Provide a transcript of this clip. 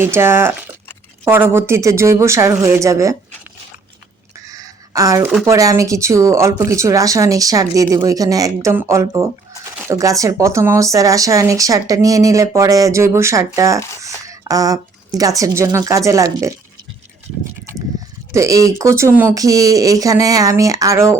এটা পরবর্তীতে জৈব সার হয়ে যাবে। আর উপরে আমি অল্প কিছু রাসায়নিক সার দিয়ে দেবো, এখানে একদম অল্প। তো গাছের প্রথম অবস্থায় রাসায়নিক সারটা নিয়ে নিলে পরে জৈব সারটা গাছের জন্য কাজে লাগবে। তো এই কচুমুখী এইখানে আমি আরও